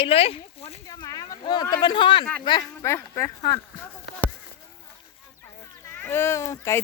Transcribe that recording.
เลย เออ แต่มันฮ้อน ไป ไป ไป ฮ้อน เออ ไกล